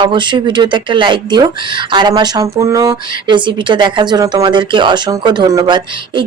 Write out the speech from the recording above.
অবশ্যই ভিডিওতে একটা লাইক দিও, আর আমার সম্পূর্ণ রেসিপিটা দেখার জন্য তোমাদেরকে অসংখ্য ধন্যবাদ। এই।